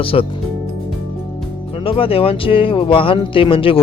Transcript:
असत. खंडोबा देवांचे वाहन ते म्हणजे.